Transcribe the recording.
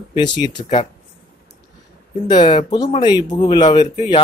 பேசிக்கிட்டு இருக்கார். இந்த புதுமனை புகுவிழாவிற்கு.